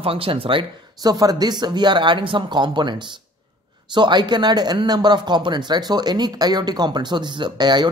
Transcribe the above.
Functions, right? So for this we are adding some components. So I can add n number of components, right? So any IoT component. So this is a